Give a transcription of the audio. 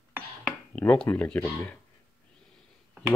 이만큼이나 길었네.